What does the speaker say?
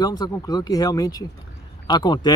Chegamos à conclusão que realmente acontece.